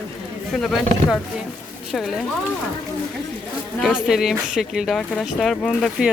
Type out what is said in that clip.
Şunu ben çıkartayım. Şöyle göstereyim şu şekilde arkadaşlar. Bunun da fiyatı.